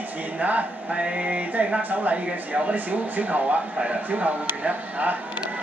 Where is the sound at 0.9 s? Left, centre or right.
Right.